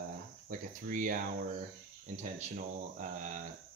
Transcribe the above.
Like a 3-hour intentional.